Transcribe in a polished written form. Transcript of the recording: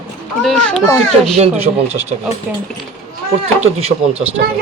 250 প্রত্যেকটা ডিজাইন 250 টাকা। ওকে। প্রত্যেকটা 250 টাকা।